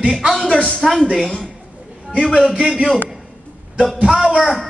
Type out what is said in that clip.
The understanding. He will give you the power.